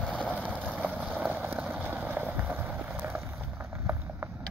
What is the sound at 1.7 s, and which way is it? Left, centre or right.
Vehicle, right.